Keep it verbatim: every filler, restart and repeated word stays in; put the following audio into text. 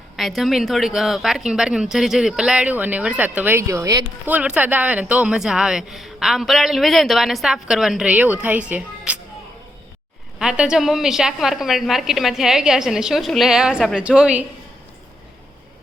આ જમીન થોડીક પાર્કિંગ પાર્કિંગ જરી જરી પલાળ્યું અને વરસાદ તો વહી ગયો. એક ફૂલ વરસાદ આવે ને તો મજા આવે. આમ પલાળીને વહી જાય ને તો આને સાફ કરવાનું રહે એવું થાય છે. હા, તો જો મમ્મી શાક માર્કેટ માર્કેટમાંથી આવી ગયા છે ને શું શું લઈ આવ્યા છે આપણે જોવી.